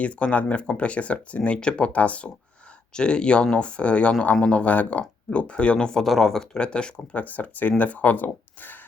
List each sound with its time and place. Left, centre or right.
0.0 s speech: left
7.2 s speech: left